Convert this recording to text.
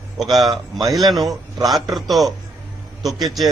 ఒక మహిళను ట్రాక్టర్తో తొక్కిచ్చే.